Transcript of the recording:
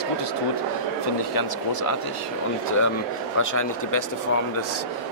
Gutes tut, finde ich ganz großartig und wahrscheinlich die beste Form des